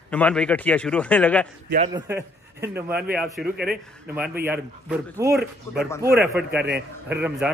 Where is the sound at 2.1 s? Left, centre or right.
Centre.